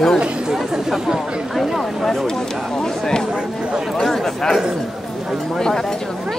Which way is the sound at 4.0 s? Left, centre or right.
Centre.